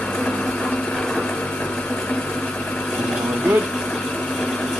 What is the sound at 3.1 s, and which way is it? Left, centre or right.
Pump, centre.